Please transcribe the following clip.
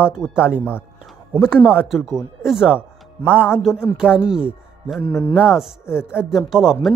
والتعليمات. ومثل ما قلت لكم، إذا ما عندهم إمكانية لأنه الناس تقدم طلب من.